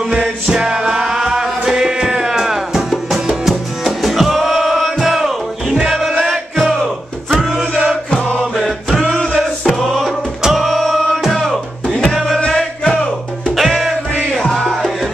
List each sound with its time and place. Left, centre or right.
0.1 s music: centre
6.6 s battle cry: centre
7.7 s music: centre
8.4 s music: centre
9.0 s music: centre
12.4 s music: centre
13.6 s music: centre
14.5 s music: centre